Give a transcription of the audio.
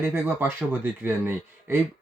Effect বা পার্শ্ব প্রতিক্রিয়া নেই। এই।